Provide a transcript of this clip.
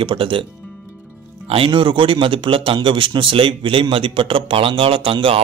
500 கோடி மதிப்புள்ள தங்க விஷ்ணு சிலை, விலை மதிப்பற்ற பழங்கால தங்க.